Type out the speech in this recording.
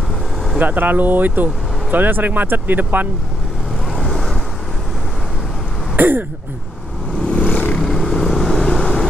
Nggak terlalu itu. Soalnya sering macet di depan.